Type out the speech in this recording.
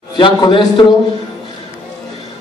Fianco destro.